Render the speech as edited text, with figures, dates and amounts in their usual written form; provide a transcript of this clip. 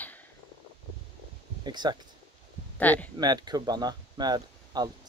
Exakt. Där. Med kubbarna, med allt.